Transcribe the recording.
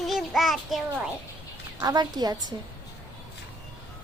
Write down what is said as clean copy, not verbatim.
আবার কি আছে?